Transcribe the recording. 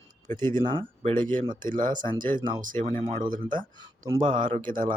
ಪ್ರತಿದಿನ ಬೆಳಗ್ಗೆ ಮತ್ತು ಇಲ್ಲ ಸಂಜೆ ನಾವು ಸೇವನೆ ಮಾಡೋದ್ರಿಂದ ತುಂಬ ಆರೋಗ್ಯದ.